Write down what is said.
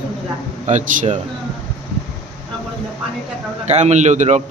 अच्छा. आंघोळीला पाणी टाकावं लागतं. काय म्हणले होते डॉक्टर?